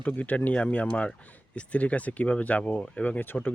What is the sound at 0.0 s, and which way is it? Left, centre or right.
Speech, left.